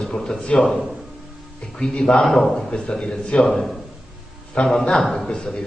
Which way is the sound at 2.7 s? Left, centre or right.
Centre.